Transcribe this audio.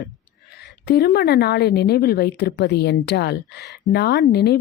திருமண நாளை நினைவில் வைத்திருப்பது என்றால் நான் நினைவில்.